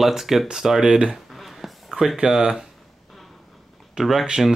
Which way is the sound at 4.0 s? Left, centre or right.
Right.